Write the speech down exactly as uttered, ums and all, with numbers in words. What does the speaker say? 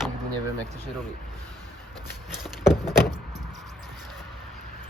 Nigdy nie wiem, jak to się robi.